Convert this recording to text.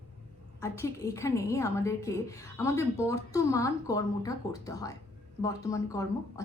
আর ঠিক এখানেই আমাদেরকে আমাদের বর্তমান কর্মটা করতে হয়। বর্তমান কর্ম।